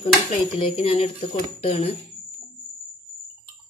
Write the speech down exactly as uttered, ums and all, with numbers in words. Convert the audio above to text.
ഒന്ന് പ്ലേറ്റിലേക്ക് ഞാൻ എടുത്ത് കൊട്ടുകയാണ്.